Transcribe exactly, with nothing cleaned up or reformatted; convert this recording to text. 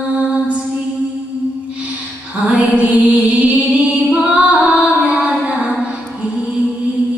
Haide, inima mea la.